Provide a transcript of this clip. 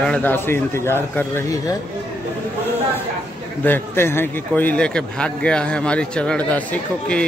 चरणदासी इंतजार कर रही है, देखते हैं कि कोई लेके भाग गया है हमारी चरणदासी को कि